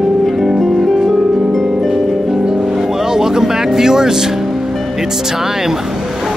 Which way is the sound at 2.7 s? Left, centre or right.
Centre.